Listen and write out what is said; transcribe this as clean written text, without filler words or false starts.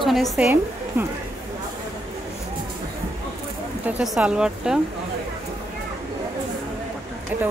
পিছনে সেম। এটা হচ্ছে সালোয়ারটা, এটা।